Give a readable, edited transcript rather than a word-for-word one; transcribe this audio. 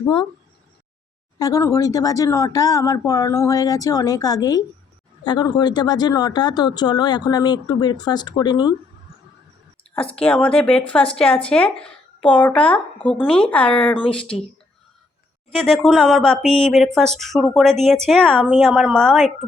এখন ঘড়িতে বাজে 9টা, আমার পড়ানো হয়ে গেছে অনেক আগেই। এখন ঘড়িতে বাজে 9টা, তো চলো এখন আমি একটু ব্রেকফাস্ট করে নিই। আজকে আমাদের ব্রেকফাস্টে আছে পরোটা, ঘুগনি আর মিষ্টি। যে দেখুন আমার বাপি ব্রেকফাস্ট শুরু করে দিয়েছে, আমি আমার মা একটু।